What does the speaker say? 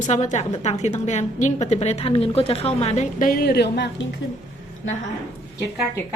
ทรัพย์มาจากต่างถิ่นต่างแดนยิ่งปฏิบัติให้ท่านเงินก็จะเข้ามาได้เร็วมากยิ่งขึ้น นะคะ 7979